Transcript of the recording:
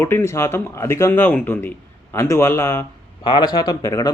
Protein శాతం అధికంగా ఉంటుంది. అందువల్ల పాల శాతం పెరగడం.